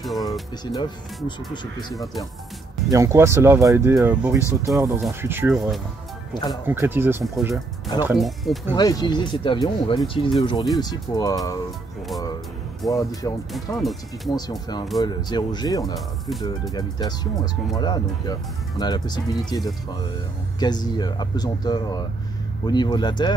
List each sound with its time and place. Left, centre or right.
0.2 s speech: centre
2.9 s speech: centre
6.3 s speech: centre
6.7 s speech: centre
8.7 s speech: centre
12.9 s speech: centre
13.7 s speech: centre
15.0 s speech: centre